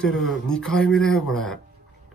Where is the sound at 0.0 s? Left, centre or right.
Centre.